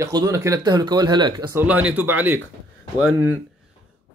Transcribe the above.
يقودونك إلى التهلكة والهلاك. أسأل الله أن يتوب عليك وأن.